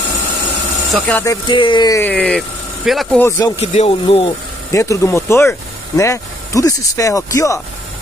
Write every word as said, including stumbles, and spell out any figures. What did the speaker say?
Só que ela deve ter, pela corrosão que deu no dentro do motor, né? Tudo esses ferros aqui, ó.